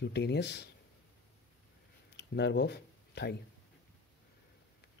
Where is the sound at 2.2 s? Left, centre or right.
Left.